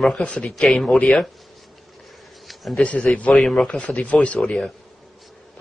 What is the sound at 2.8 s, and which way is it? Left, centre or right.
Speech, centre.